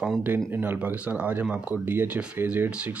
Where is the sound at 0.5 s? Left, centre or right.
Right.